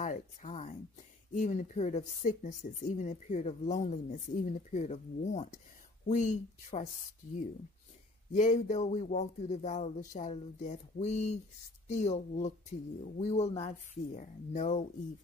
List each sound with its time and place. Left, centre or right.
0.0 s speech: left
8.3 s speech: left